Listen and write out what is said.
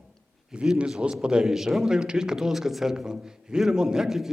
і вірність Господеві. Живемо так, як вчить католицька церква. Віримо не як